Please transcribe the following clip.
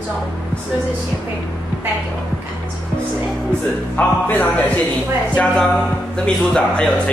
重，就是协会带给我的感觉。是，好，非常感谢您，家章的秘书长，还有陈。